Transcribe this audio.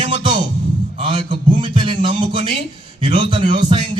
ప్రేమతో ఆ యొక్క భూమి తల్లిని నమ్ముకొని ఈరోజు తను వ్యవసాయం.